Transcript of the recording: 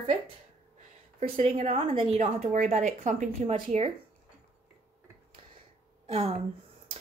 Perfect for sitting it on, and then you don't have to worry about it clumping too much here.